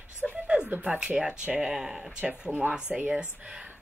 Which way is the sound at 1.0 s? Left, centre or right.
Centre.